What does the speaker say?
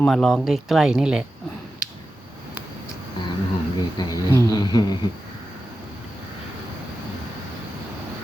มาลองใกล้ๆนี่แหละ ตามหอมใส่เลย